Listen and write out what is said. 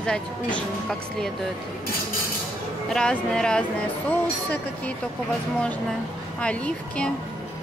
Ужин как следует. Разные-разные соусы, какие только возможно. Оливки.